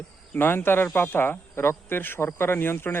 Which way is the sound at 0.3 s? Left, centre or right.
Left.